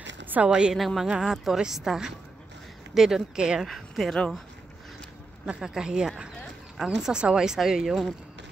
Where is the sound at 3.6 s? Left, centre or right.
Centre.